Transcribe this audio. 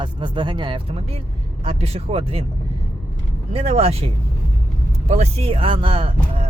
Наздоганяє автомобіль, а пішоход, він не на вашій полосі, а на